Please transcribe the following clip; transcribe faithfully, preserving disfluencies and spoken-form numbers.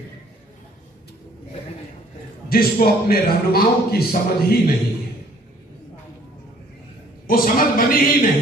जिसको अपने रहनुमाओं की समझ ही नहीं है, वो समझ बनी ही नहीं।